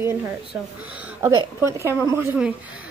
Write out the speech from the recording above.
Getting hurt, so. Okay, point the camera more to me.